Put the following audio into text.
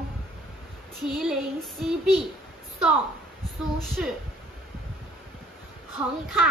题灵溪壁，宋·苏轼。横看。